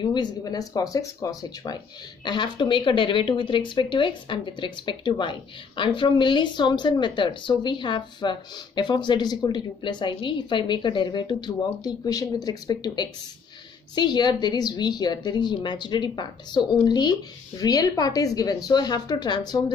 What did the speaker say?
U is given as cos x cos hy. I have to make a derivative with respect to x and with respect to y. And from Milne-Thomson method, so we have f of z is equal to u plus iv. If I make a derivative throughout the equation with respect to x, see here there is v, here there is imaginary part. So only real part is given. So I have to transform